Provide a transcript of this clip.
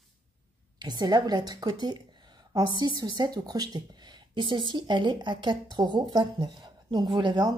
Et celle-là, vous la tricotez en 6 ou 7 ou crochetée. Et celle-ci, elle est à 4,29 €. Donc, vous l'avez en